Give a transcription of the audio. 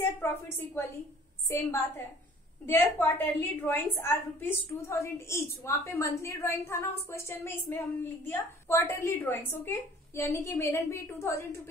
Profits equally, same बात है। Their quarterly drawings are ₹2000 each. वहां पे मंथली ड्राइंग था ना उस क्वेश्चन में, इसमें हमने लिख दिया quarterly drawings. Okay, यानी कि मेनन भी 2000।